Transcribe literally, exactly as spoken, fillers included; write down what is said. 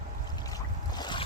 (no speech)